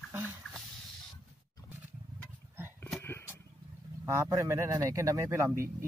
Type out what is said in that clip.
Apa re mene nanaike ndame pe lambi.